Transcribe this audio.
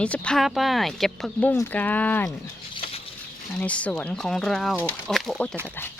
นี่จะพาไปเก็บผักบุ้งกัน ในสวนของเรา โอ้โอ้โอ้แต่